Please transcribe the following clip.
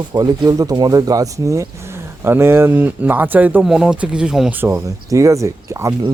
ফলে কী বলতো, তোমাদের গাছ নিয়ে মানে না চাইতেও মনে হচ্ছে কিছু সমস্যা হবে, ঠিক আছে।